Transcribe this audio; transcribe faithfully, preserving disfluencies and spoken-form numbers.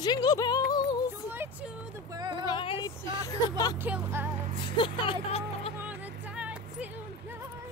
Jingle bells! Joy to the world. Right. The stalker won't kill us. I don't wanna die tonight.